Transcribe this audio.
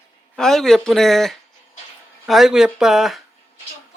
아이고 예쁘네. 아이고 예뻐.